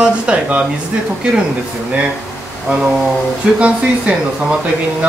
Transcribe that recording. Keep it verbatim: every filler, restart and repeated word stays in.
自体が水で溶けるんですよね。あの中間水洗の妨げにな